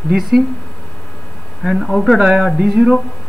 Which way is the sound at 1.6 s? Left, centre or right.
Centre.